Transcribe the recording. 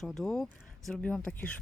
Przodu. Zrobiłam taki